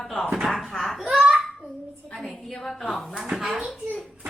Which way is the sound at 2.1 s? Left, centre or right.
Centre.